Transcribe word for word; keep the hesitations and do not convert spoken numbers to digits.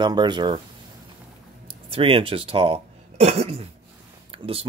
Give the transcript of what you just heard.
Numbers are three inches tall. The